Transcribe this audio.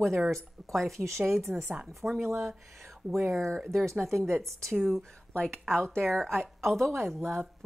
Where there's quite a few shades in the satin formula, where there's nothing that's too like out there. Although I love